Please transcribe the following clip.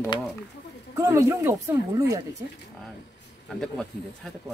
거. 그러면 이런 게 없으면 뭘로 해야 되지? 아, 안 될 것 같은데. 사야 될 것 같은데.